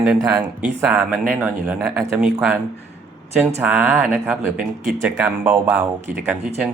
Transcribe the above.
เดินทางอีสามันแน่นอนอยู่แล้วนะ อาจจะมีความ เชื่องช้านะครับ หรือเป็นกิจกรรมเบาๆ กิจกรรมที่เชื่อง